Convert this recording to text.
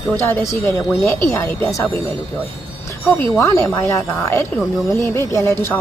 ပြိုကျပျက်စီးခဲ့တဲ့ဝန်ထမ်းအိမ်ရာတွေပြန်ဆောက်ပေးမယ်လို့ပြောတယ်။ဟုတ်ပြီဝါနဲ့မိုင်းလာကအဲ့ဒီလိုမျိုးငလျင်ဘေးပြန်လဲထူထောင်။